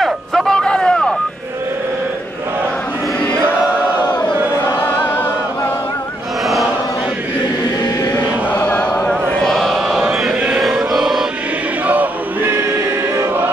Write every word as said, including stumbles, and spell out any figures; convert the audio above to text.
За България!